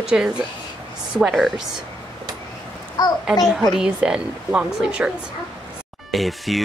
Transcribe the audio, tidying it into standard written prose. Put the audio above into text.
Which is sweaters and hoodies and long sleeve shirts. A few.